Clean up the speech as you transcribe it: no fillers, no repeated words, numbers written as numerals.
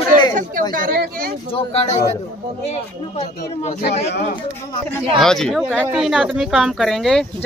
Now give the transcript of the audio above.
हाँ जी। तीन आदमी काम करेंगे।